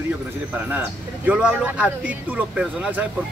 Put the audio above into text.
Que no sirve para nada. Yo lo hablo a título personal, ¿sabe por qué?